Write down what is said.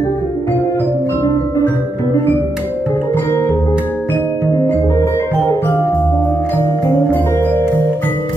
(no speech)